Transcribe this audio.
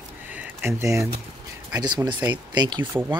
And then I just want to say thank you for watching.